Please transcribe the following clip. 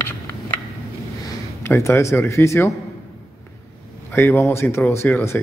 Ahí está ese orificio. Ahí vamos a introducir el aceite.